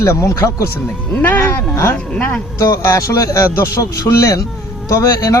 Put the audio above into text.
মন খারাপ করছেন নাকি? না। হ্যাঁ? না। তো আসলে দর্শক শুনলেন, তবে এনার।